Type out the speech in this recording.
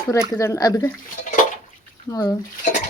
పురతి అదిగా.